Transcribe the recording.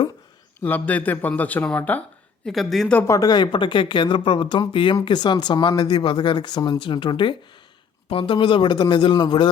లబ్ధి అయితే పొందొచ్చు అనమాట. ఇక దీంతో పాటుగా ఇప్పటికే కేంద్ర ప్రభుత్వం పిఎం కిసాన్ సమ్మాన్ నిధి పథకానికి సంబంధించినటువంటి 19వ విడత నిధులను విడుదల.